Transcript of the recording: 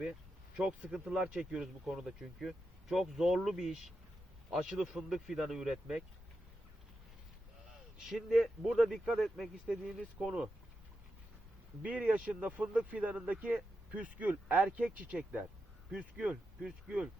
Çok sıkıntılar çekiyoruz bu konuda çünkü. Çok zorlu bir iş. Aşılı fındık fidanı üretmek. Şimdi burada dikkat etmek istediğimiz konu. 1 yaşında fındık fidanındaki püskül, erkek çiçekler. Püskül, püskül.